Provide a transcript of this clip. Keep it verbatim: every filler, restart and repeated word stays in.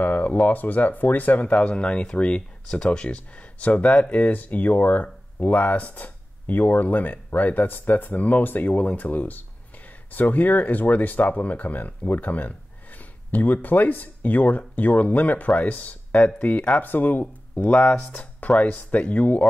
uh, loss was at forty-seven thousand ninety-three Satoshis. So that is your last, your limit, right? That's, that's the most that you're willing to lose. So here is where the stop limit come in, would come in. You would place your, your limit price at the absolute last price that you are.